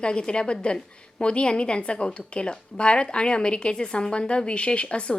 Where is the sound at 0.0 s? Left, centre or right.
Left.